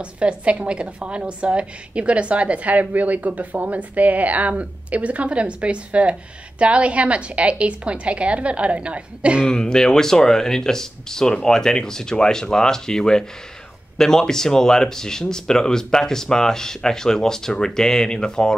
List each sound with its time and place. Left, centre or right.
0.0 s a woman's voice: right
9.5 s speech: centre